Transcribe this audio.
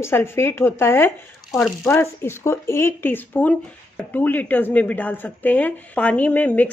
Sulphate होता है और बस इसको 1 टीस्पून 2 लीटर्स में भी डाल सकते हैं, पानी में मिक्स।